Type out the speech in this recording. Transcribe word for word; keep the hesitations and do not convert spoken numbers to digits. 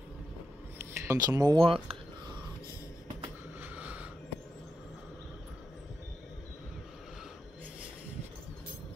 Done some more work.